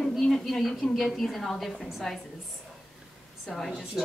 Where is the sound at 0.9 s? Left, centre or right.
Centre.